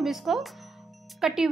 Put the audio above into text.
इसको कटी।